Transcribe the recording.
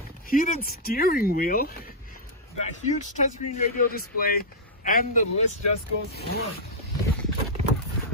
Heated steering wheel, that huge touchscreen radio display, and the list just goes on.